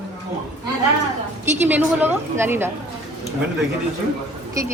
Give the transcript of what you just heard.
কি কি মেনু হলো গো জানি না। মেনু দেখিয়ে দিয়েছি। কি কি?